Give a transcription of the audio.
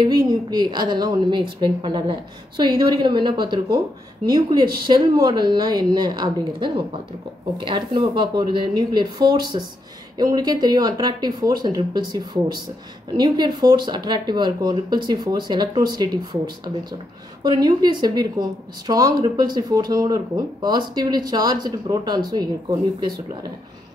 Heavy நியூக்ளியை அதெல்லாம் ஒன்றுமே explain பண்ணலை. ஸோ இது வரைக்கும் நம்ம என்ன பார்த்துருக்கோம்? நியூக்ளியர் ஷெல் மாடல்னால் என்ன அப்படிங்கிறத நம்ம பார்த்துருக்கோம். ஓகே, அடுத்து நம்ம பார்க்க போகிறது நியூக்ளியர் ஃபோர்ஸஸ். உங்களுக்கே தெரியும், attractive force and repulsive force. Nuclear force அட்ராக்டிவாக இருக்கும், repulsive force electrostatic force அப்படின்னு சொல்கிறோம். ஒரு நியூக்ளியஸ் எப்படி இருக்கும்? ஸ்ட்ராங் ரிப்பல்சிவ் ஃபோர்ஸோடு இருக்கும், பாசிட்டிவ்லி சார்ஜ்டு ப்ரோட்டான்ஸும் இருக்கும் நியூக்ளியஸ் உள்ளார.